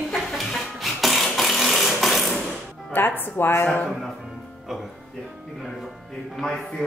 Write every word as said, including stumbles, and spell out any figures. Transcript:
That's wild. It's not coming off anymore. Okay. Yeah, you can let it go. It might feel.